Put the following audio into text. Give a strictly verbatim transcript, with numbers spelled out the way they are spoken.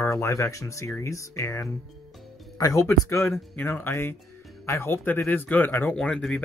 Live action series, and I hope it's good. You know, I I hope that it is good. I don't want it to be